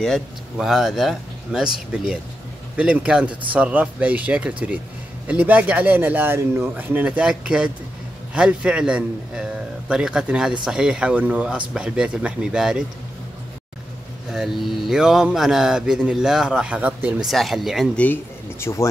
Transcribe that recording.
باليد وهذا مسح باليد. بالإمكان تتصرف بأي شكل تريد. اللي باقي علينا الآن أنه إحنا نتأكد هل فعلا طريقتنا هذه صحيحة وأنه أصبح البيت المحمي بارد. اليوم أنا بإذن الله راح أغطي المساحة اللي عندي اللي تشوفون.